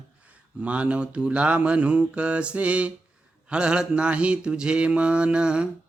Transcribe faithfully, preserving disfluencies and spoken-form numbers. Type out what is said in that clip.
मानव तुला म्हणू कसे, हळहळत नाही तुझे मन.